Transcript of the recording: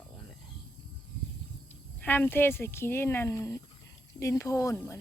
นั่นแหละ ห้ามเทใส่ขี้ดินอัน ดินโพนบ่